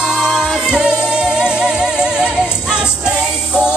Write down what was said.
As faithful.